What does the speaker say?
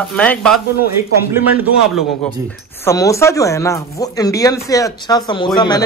मैं एक बात बोलूं, एक कॉम्प्लीमेंट दूं आप लोगों को, समोसा जो है ना वो इंडियन से अच्छा समोसा मैंने।